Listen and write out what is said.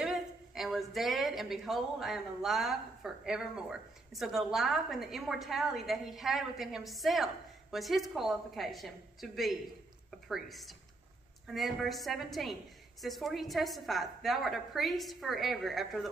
Liveth and was dead, and behold, I am alive forevermore. And so the life and the immortality that he had within himself was his qualification to be a priest. And then verse 17, it says, For he testified, Thou art a priest forever after the